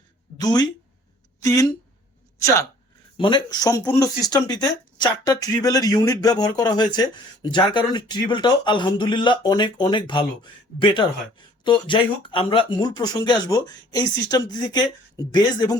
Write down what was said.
2, 3, 4, মানে সম্পূর্ণ সিস্টেমটিতে চারটা ট্রিবেলের ইউনিট ব্যবহার করা হয়েছে, যার কারণে ট্রিবেলটাও আলহামদুলিল্লাহ অনেক অনেক ভালো, বেটার হয়। তো যাই হোক, আমরা মূল প্রসঙ্গে আসব। এই সিস্টেমটি থেকে বেজ এবং